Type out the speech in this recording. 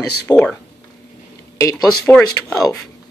Is 4. 8 plus 4 is 12.